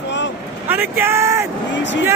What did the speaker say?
And again! Easy.